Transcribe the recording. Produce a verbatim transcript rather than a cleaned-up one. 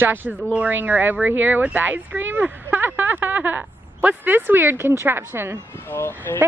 Josh is luring her over here with the ice cream. What's this weird contraption? Uh, They